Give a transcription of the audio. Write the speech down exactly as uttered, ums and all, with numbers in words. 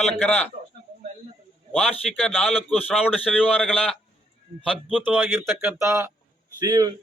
ನಾಲ್ಕರ ವಾರ್ಷಿಕ ನಾಲ್ಕು ಶ್ರಾವಣ ಶನಿವಾರಗಳ ಅದ್ಭುತವಾಗಿರ್ತಕ್ಕಂಥ ಶ್ರೀ.